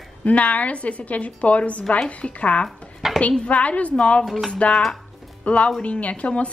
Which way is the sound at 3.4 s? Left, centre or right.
Left.